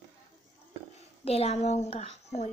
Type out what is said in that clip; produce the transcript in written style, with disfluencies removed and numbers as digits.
De la Monga.